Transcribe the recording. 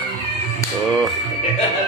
Oh.